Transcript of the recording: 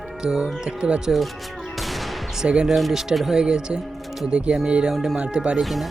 তো দেখতে পাচ্ছ second round start হয়ে গেছে। তো দেখি আমি এই রাউন্ডে মারতে পারি কিনা।